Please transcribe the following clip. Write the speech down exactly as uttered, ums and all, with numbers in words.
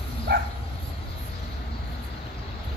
(no speech)